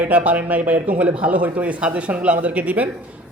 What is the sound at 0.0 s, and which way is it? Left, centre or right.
A man's voice, right.